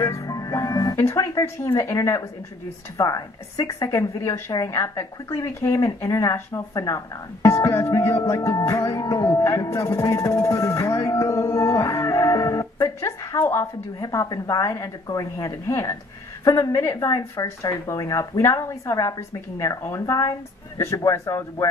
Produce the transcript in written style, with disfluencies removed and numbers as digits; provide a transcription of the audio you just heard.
In 2013, the internet was introduced to Vine, a 6-second video sharing app that quickly became an international phenomenon. Scratch me up like a vinyl. If not for me, don't for the vinyl. But just how often do hip-hop and Vine end up going hand in hand? From the minute Vine first started blowing up, we not only saw rappers making their own Vines. It's your boy Soulja Boy.